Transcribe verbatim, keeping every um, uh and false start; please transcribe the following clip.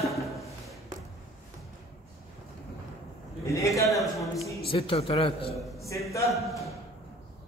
ال A كام يا باشمهندسين؟ ستة وتلاتة. ستة.